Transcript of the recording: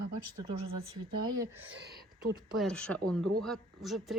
Бачите, теж зацвітає. Тут перша, он друга, вже три.